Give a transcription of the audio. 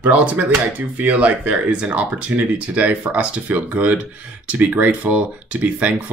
But ultimately, I do feel like there is an opportunity today for us to feel good, to be grateful, to be thankful.